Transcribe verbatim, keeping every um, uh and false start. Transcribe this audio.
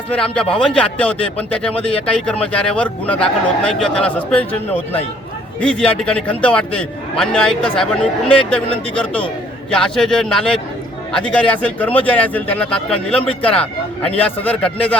असणाऱ्या आमच्या भावांची हत्या होते, पण त्याच्यामध्ये एकाही कर्मचाऱ्यावर गुन्हा दाखल होत नाही किंवा त्याला सस्पेन्शन होत नाही. हीच या ठिकाणी खंत वाटते. मान्य आयुक्त साहेबांनी मी पुन्हा एकदा विनंती करतो की असे जे नालायक अधिकारी असेल, कर्मचारी असेल, त्यांना तात्काळ निलंबित करा आणि या सदर घटनेचा.